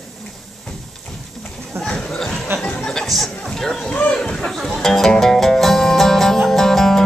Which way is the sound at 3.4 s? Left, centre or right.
Centre.